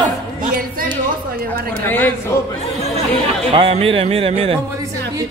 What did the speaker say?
Y el celoso llegó a reclamar. Vaya, mire, mire, mire. ¿Cómo dice el dicho?